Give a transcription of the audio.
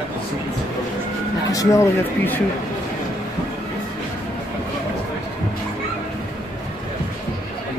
I can smell they have pea soup.